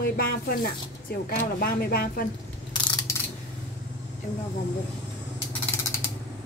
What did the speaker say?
33 phân ạ, chiều cao là 33 phân. Em đo vòng bụng.